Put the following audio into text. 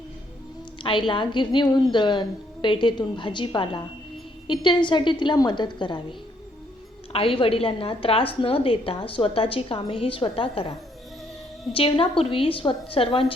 आईला गिरणीवरून दळण, पेठेतून भाजीपाला इत्यादींसाठी तिला मदत करावी. आई वडिलांना त्रास न देता स्वतःची कामेही स्वतः करा. जेवणापूर्वी सर्वांची.